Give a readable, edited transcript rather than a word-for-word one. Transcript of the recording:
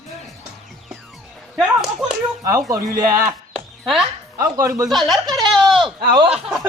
હેડો, આમાં કોણ રહ્યું? આવું કર્યું લે. હા. આવું કર્યું બધું. કલર કર્યો. આવો.